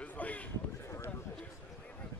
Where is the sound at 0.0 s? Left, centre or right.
Left.